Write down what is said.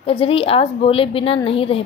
कजरी आज बोले बिना नहीं रह।